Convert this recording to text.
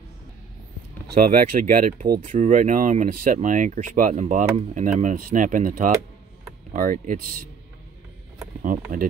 So I've actually got it pulled through right now. I'm going to set my anchor spot in the bottom, and then I'm going to snap in the top. All right, it's... Oh, I did.